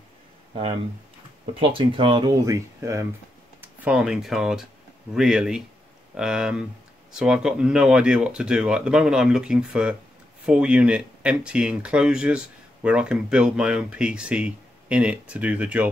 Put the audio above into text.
The plotting card or the farming card, really. So I've got no idea what to do. At the moment I'm looking for 4-unit empty enclosures where I can build my own PC in it to do the job.